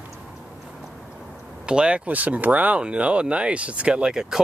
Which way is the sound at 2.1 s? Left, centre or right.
Right.